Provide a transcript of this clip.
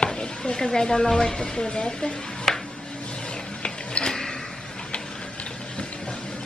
Because I don't know where to put it.